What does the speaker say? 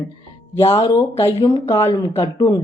யாரோ கையும் காலும் கட்டுண்டு.